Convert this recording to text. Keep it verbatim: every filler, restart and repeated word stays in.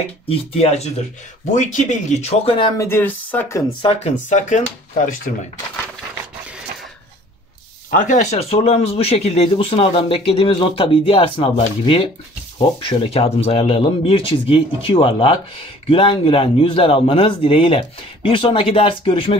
İhtiyacıdır. Bu iki bilgi çok önemlidir. Sakın sakın sakın karıştırmayın. Arkadaşlar sorularımız bu şekildeydi. Bu sınavdan beklediğimiz not tabii diğer sınavlar gibi. Hop şöyle kağıdımızı ayarlayalım. Bir çizgi, iki yuvarlak, gülen gülen yüzler almanız dileğiyle. Bir sonraki ders görüşmek